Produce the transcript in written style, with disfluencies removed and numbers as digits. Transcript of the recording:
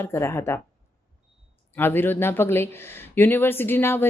કર્યા હતા. આ વિરોધના પગલે યુનિવર્સિટીના